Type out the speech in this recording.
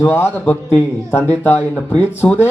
ನಿಜವಾದ ಭಕ್ತಿ ತಂದೆ ತಾಯಿಯನ್ನು ಪ್ರೀತಿಸುವುದೇ.